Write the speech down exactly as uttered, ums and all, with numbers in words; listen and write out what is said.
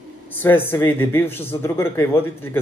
Sve se vidi, bivša zadrugarka i voditeljka.